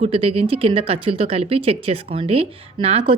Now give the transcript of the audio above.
కుట్టు దగ్గరించి కింద ఖర్చులతో కలిపి చెక్ చేసుకోండి. నాకు.